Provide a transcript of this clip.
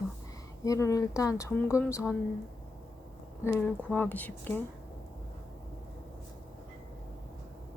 얘를 일단 점근선을 구하기 쉽게.